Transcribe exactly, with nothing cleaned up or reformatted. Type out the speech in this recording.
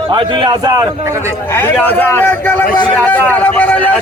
দুই হাজার, দুই হাজার, দুই হাজার।